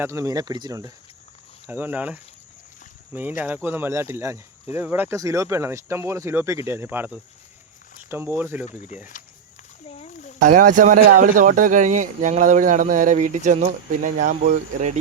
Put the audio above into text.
അതിനകത്തുനിന്ന് മീനെ പിടിച്ചിട്ടുണ്ട്. അതുകൊണ്ടാണ് മീനിന്റെ അനക്കമൊന്നും വലുതായിട്ടില്ല. ഇത് ഇവിടെയൊക്കെ സിലോപ്പി ഉണ്ടായിരുന്നു, ഇഷ്ടംപോലെ സിലോപ്പി കിട്ടിയായിരുന്നു ഈ പാടത്ത്, ഇഷ്ടംപോലെ സിലോപ്പി കിട്ടിയായിരുന്നു. അങ്ങനെ മച്ചന്മാരെ രാവിലത്തെ ഓട്ടോ കഴിഞ്ഞ് ഞങ്ങളതുവഴി നടന്ന് നേരെ വീട്ടിൽ ചെന്നു. പിന്നെ ഞാൻ പോയി റെഡി.